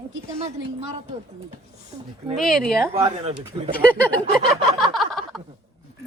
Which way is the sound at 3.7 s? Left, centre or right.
Centre.